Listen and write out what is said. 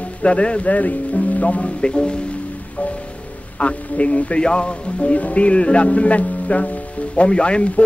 Där i som bäst. Ack, tänkte jag i stilla smärta, om jag en.